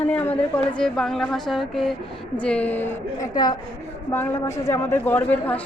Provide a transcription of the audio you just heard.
এখানে আমাদের কলেজে বাংলা ভাষাকে যে একটা বাংলা ভাষা যে আমাদের গর্বের ভাষা।